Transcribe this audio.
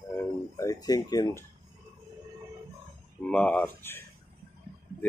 And I think in March.